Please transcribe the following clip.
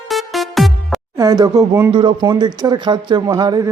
এই দেখো বন্ধুরা ফোন দেখছে আর খাচ্ছে। মাহারে।